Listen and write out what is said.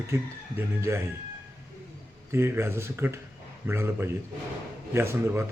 थकीत देणं जे आहे ते व्याजासकट मिळालं पाहिजे. या संदर्भात.